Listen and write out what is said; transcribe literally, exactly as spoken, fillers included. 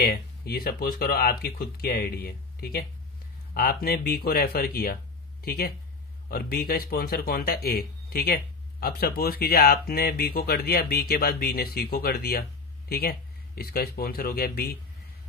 है, ये सपोज करो आपकी खुद की आईडी है, ठीक है। आपने बी को रेफर किया, ठीक है, और बी का स्पॉन्सर कौन था, ए, ठीक है। अब सपोज कीजिए आपने बी को कर दिया, बी के बाद बी ने सी को कर दिया, ठीक है, इसका स्पॉन्सर हो गया बी।